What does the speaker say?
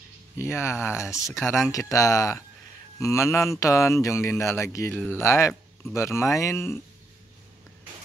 Ya, sekarang kita menonton Jung Dinda lagi live bermain.